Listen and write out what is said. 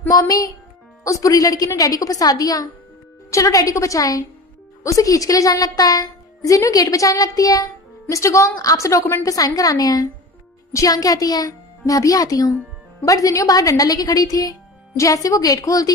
Mummy, उस बुरी लड़की ने डैडी को फंसा दिया, चलो डैडी को बचाएं। उसे खींच के ले जाने लगता है। जिन्यू गेट बचाने लगती है। मिस्टर गोंग, आपसे डॉक्यूमेंट पे साइन कराने हैं। जियांग कहती है, मैं भी आती हूँ। बट जिन्यू बाहर डंडा लेके खड़ी थी। जैसे वो गेट खोलती।